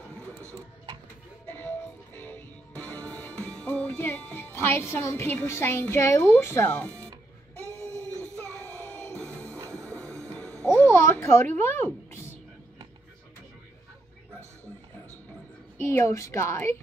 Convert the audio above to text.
Oh yeah, probably some people saying Jey Uso. Or Cody Rhodes. Iyo Sky.